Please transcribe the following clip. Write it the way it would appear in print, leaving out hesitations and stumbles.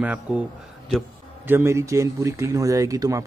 मैं आपको जब मेरी चेन पूरी क्लीन हो जाएगी तो मैं।